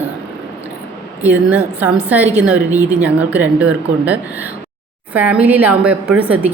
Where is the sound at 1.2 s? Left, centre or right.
Centre.